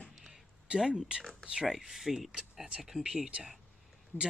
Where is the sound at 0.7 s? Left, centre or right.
Centre.